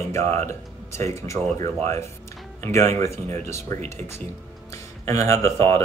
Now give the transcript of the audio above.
God take control of your life and going with, just where he takes you. And I had the thought